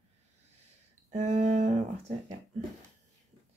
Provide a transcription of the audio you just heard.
Wacht, hè. Ja.